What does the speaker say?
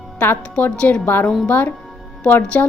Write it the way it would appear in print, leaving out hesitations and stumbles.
তাৎপর্যের বারংবার।